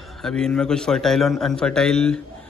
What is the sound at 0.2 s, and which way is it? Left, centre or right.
A man's voice, centre.